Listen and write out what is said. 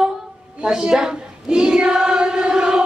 다시 시작. 인연으로.